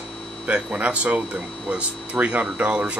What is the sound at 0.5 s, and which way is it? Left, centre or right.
Speech, right.